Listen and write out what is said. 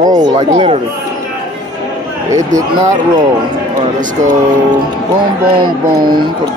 Roll, like literally. It did not roll. All right, let's go. Boom, boom, boom. Put